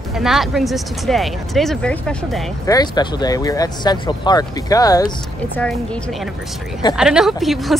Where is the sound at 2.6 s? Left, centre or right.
Centre.